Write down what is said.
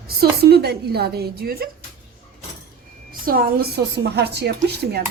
Sosumu ben ilave ediyorum. Soğanlı sosumu harçı yapmıştım ya.